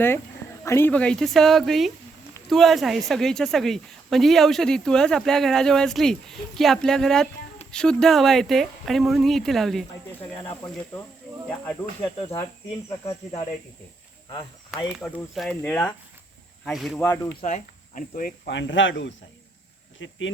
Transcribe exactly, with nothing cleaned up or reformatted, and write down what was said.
आहे. आणि बघा, इथे सगळी तुळस आहे, सगळीच्या सगळी. म्हणजे ही औषधी तुळस आपल्या घराजवळ असली की आपल्या घरात शुद्ध हवा येते आणि म्हणून ही इथे लावली आहे. माहिती आहे सगळ्यांना आपण घेतो. या अडुळशाचं झाड, तीन प्रकारची झाडं आहेत तिथे. हा हा एक अडुळसा आहे निळा, हा हिरवा अडुळसा आहे आणि तो एक पांढरा अडुळसा आहे. असे तीन.